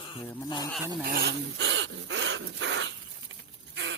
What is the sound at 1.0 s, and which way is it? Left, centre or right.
Dog, right.